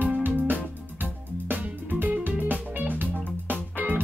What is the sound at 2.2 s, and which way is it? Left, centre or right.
Music, right.